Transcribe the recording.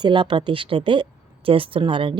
శిలా ప్రతిష్ఠ అయితే చేస్తున్నారండి.